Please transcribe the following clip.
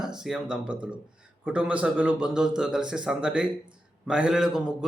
CM దంపతులు. కుటుంబ సభ్యులు, బంధువులతో కలిసి సందడి. మహిళలకు ముగ్గులు.